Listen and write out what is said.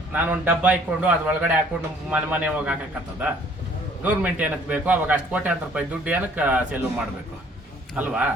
ನಾನೊಂದು ಡಬ್ಬ ಇಕ್ಕೊಂಡು ಅದ್ರ ಒಳಗಡೆ ಹಾಕೊಂಡು ಮನೆ ಮನೆ ಹೋಗಿ ಹಾಕಕ್ಕತ್ತದ? ಗೌರ್ಮೆಂಟ್ ಏನಕ್ಕೆ ಬೇಕು ಅವಾಗ? ಅಷ್ಟು ಕೋಟ್ಯಾಂತರ ರೂಪಾಯಿ ದುಡ್ಡು ಏನಕ್ಕೆ ಸೆಲ್ಲು ಮಾಡಬೇಕು ಅಲ್ವಾ?